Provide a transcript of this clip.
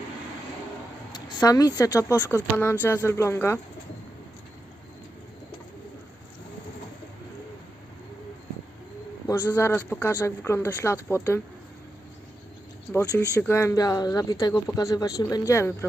Samicę czaposzkę od pana Andrzeja z Elbląga. Może zaraz pokażę, jak wygląda ślad po tym. Bo oczywiście gołębia zabitego pokazywać nie będziemy, prawda?